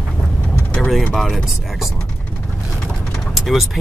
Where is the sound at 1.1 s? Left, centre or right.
Centre.